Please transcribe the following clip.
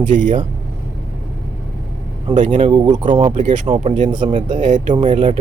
ചെയ്യുക. ഉണ്ടോ, ഇങ്ങനെ Google Chrome application open ചെയ്യുന്ന സമയത്ത് ഏറ്റവും മേളിലായിട്ട്.